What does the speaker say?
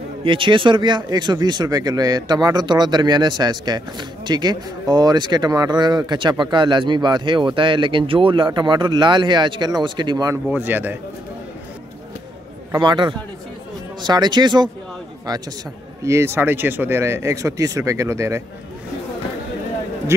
ये 600 रुपया, 120 रुपये किलो है। टमाटर थोड़ा दरमियाने साइज़ का है, ठीक है। और इसके टमाटर कच्चा पक्का लाजमी बात है होता है, लेकिन जो टमाटर लाल है आजकल ना उसकी डिमांड बहुत ज़्यादा है। टमाटर 650, अच्छा, ये 650 दे रहे हैं, 130 रुपये किलो दे रहे हैं। जी।